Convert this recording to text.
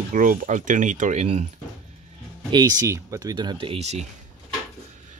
Grove alternator in AC, but we don't have the AC.